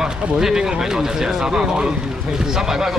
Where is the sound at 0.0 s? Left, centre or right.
Centre.